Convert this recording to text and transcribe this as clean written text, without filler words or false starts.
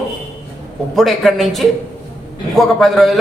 ఇప్పుడు ఇక్కడి నుంచి ఇంకొక 10 రోజుల్లో.